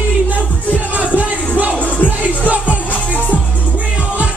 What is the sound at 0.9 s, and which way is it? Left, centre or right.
Music, right.